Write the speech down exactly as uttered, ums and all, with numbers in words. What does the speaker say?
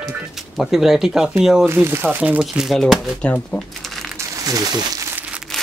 ठीक है, बाकी वैरायटी काफ़ी है और भी दिखाते हैं, कुछ निकाल लगा देते हैं आपको। ये देखिए।